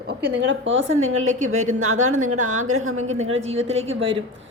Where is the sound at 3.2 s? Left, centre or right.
Right.